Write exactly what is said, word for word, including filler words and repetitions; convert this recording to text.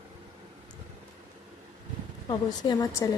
অবশ্যই আমার চ্যানেল।